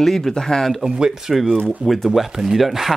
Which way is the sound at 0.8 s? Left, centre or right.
Centre.